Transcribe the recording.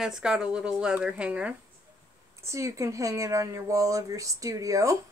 It's got a little leather hanger, so you can hang it on your wall of your studio.